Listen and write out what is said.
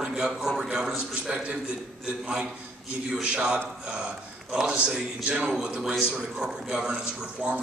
Corporate governance perspective that might give you a shot. But I'll just say in general, with the way sort of corporate governance reform